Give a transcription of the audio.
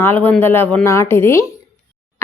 400 నాటిది.